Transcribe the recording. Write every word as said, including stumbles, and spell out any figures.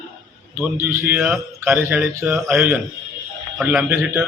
दोन दिवसीय कार्यशाळेचं आयोजन हॉटेल अँबॅसिडर.